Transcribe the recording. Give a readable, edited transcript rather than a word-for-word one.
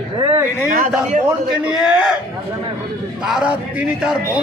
তিনি তার বোনকে নিয়ে তিনি তার বোন।